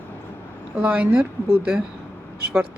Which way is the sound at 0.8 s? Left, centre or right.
Centre.